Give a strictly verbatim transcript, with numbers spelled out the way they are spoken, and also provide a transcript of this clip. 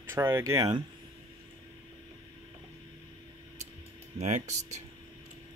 Try again. Next.